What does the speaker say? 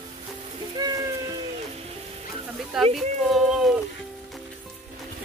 Tabi-tabi po.